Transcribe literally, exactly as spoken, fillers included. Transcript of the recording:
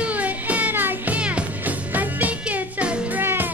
Do it and I can't. I think it's a drag.